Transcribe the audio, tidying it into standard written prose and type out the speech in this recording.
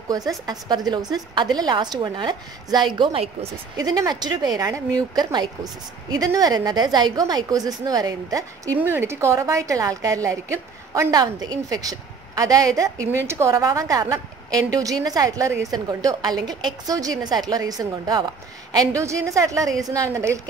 Mycosis, അസ്പെർജിലോസിസ്, അതിലെ last one ആണ് സൈഗോമൈക്കോസിസ്. ഇതിന്റെ മറ്റൊരു പേരാണ് മ്യൂക്കർ മൈക്കോസിസ്. ഇതെന്ന് പറയുന്നത് സൈഗോമൈക്കോസിസ് എന്ന് പറയുന്നത് ഇമ്മ്യൂണിറ്റി കുറവായിട്ടുള്ള ആൾക്കാരിലായിരിക്കും ഉണ്ടാവുന്നത് ഇൻഫെക്ഷൻ. അതായത് ഇമ്മ്യൂണിറ്റി കുറവാവാൻ കാരണം എൻഡോജീനസ് ആയിട്ടുള്ള റീസൺ കൊണ്ടോ അല്ലെങ്കിൽ എക്സോജീനസ് ആയിട്ടുള്ള റീസൺ കൊണ്ടോ ആവാം. എൻഡോജീനസ് ആയിട്ടുള്ള റീസൺ ആണെന്നുണ്ടെങ്കിൽ